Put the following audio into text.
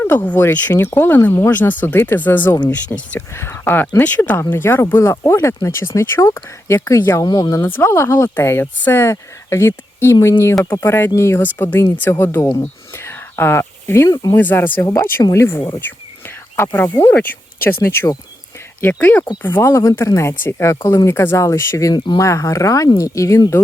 Говорять, що ніколи не можна судити за зовнішністю. А нещодавно я робила огляд на чесничок, який я умовно назвала Галатея. Це від імені попередньої господині цього дому. Ми зараз його бачимо ліворуч. А праворуч чесничок, який я купувала в інтернеті, коли мені казали, що він мега ранній і він